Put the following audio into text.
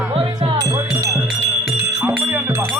கோவிந்தா கோவிந்தா. அப்படி என்று.